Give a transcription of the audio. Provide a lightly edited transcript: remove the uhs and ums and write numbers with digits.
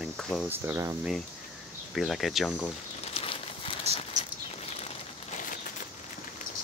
Enclosed around me, be like a jungle.